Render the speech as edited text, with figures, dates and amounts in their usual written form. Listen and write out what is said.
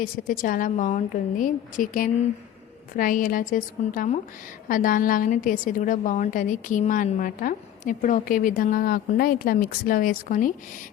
Taste అయితే చాలా బాగుంటుంది. చికెన్ ఫ్రై ఎలా చేసుకుంటామో దానిలాగానే టేస్ట్ ఇది కూడా బాగుంటుంది. కీమా అనమాట. ఇప్పుడు ఒకే విధంగా కాకుండా ఇట్లా మిక్సీలో వేసుకొని.